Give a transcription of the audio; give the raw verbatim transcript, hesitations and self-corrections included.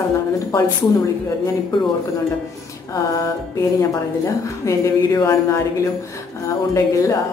എന്നാണ്. എന്നിട്ട് പൾസു എന്ന് വിളിക്കുമായിരുന്നു. ഞാൻ ഇപ്പോഴും ഓർക്കുന്നുണ്ട്. പേര് ഞാൻ പറയുന്നില്ല, എന്റെ വീഡിയോ കാണുന്ന ആരെങ്കിലും ഉണ്ടെങ്കിൽ.